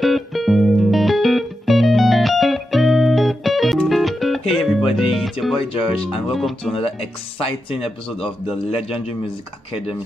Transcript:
Hey everybody, it's your boy Josh, and welcome to another exciting episode of the Legendary Music Academy.